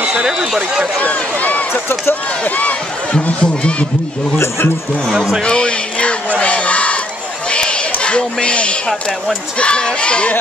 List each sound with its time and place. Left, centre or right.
0.1 s speech: centre
1.0 s speech: left
1.7 s speech: left
2.4 s speech: left
5.4 s battle cry: centre
7.4 s a sound: centre
9.6 s speech: centre